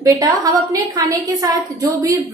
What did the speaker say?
बेटा, हम अपने खाने के साथ जो भी